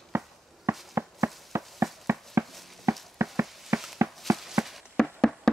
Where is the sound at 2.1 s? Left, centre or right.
Right.